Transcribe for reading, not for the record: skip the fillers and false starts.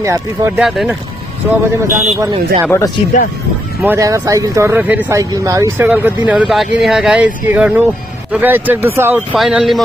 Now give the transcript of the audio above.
Happy for that, होइन। सो अब चाहिँ म जानुपर्ने हुन्छ यहाँबाट सिधा। म त्यहाँ साइकल चढेर फेरि साइकलमा। अब स्ट्रगलको दिनहरू बाँकी नै छ गाइज, के गर्नु। So guys, check this out, finally म।